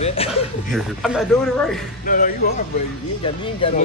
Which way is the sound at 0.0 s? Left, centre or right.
Centre.